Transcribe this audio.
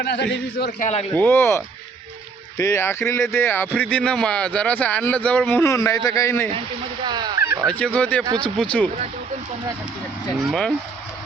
करण्यासाठी 20 ओव्हर खेळायला लागलं. हो, ते आखरीले ते आफ्रिदीनं जरासं आणलं जवळ म्हणून, नाही तर काही नाही. असेच होते पुचू पुचू. 15. मग.